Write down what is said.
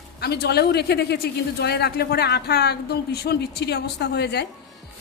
আমি জলেও রেখে দেখেছি, কিন্তু জলে রাখলে পরে আঠা একদম ভীষণ বিচ্ছিরি অবস্থা হয়ে যায়।